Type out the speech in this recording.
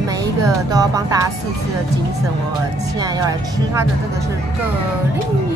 每一个都要帮大家试吃的精神，我现在要来吃它的这个是蛤蜊。